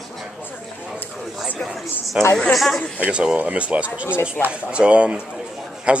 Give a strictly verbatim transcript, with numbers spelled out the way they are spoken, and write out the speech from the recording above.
Um, I guess I will. I missed the last question. You missed the last one. So, um, how's